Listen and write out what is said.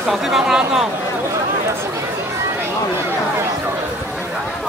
找地方帮他弄。